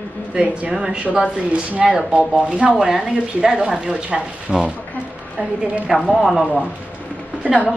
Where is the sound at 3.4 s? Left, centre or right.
Centre.